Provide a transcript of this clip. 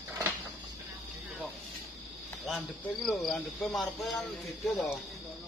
Landepe iki lho, landepe marepe kan beda to.